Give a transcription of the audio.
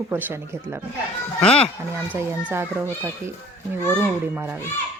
खूप वर्षांनी घेतला मी. आणि आमचा यांचा आग्रह होता की मी वरून उडी मारावी.